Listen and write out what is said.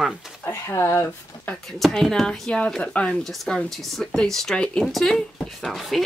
I have a container here that I'm just going to slip these straight into, if they'll fit.